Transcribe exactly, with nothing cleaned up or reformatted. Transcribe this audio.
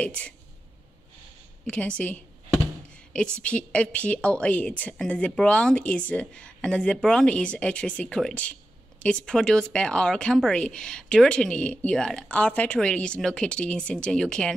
You can see it's P F P O eight, and the brand is and the brand is H Secret. It's produced by our company directly. Yeah, our factory is located in Shenzhen. You can.